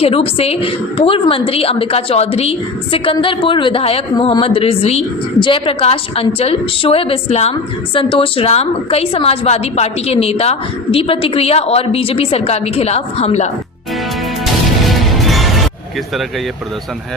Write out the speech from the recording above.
रूप से पूर्व मंत्री अंबिका चौधरी, सिकंदरपुर विधायक मोहम्मद रिजवी, जयप्रकाश अंचल, शोएब इस्लाम, संतोष राम, कई समाजवादी पार्टी के नेता दी प्रतिक्रिया और बीजेपी सरकार के खिलाफ हमला। किस तरह का ये प्रदर्शन है?